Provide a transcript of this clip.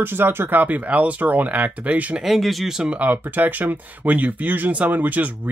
Searches out your copy of Aleister on activation and gives you some protection when you fusion summon, which is